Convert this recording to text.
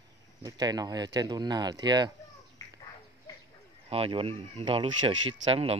Lub caij no ho yog caij ntuj nag thiab, ho yuav nrog lub sij hawm sib txeeb los.